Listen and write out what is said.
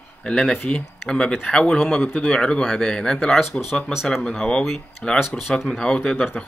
اللي أنا فيه. اما بتحول هم بيبتدوا يعرضوا هدايا هنا. انت لو عايز كورسات مثلا من هواوي، لو عايز كورسات من هواوي تقدر تاخد.